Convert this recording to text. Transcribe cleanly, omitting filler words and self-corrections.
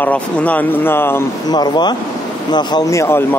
Марва, на холме Аль-Марва.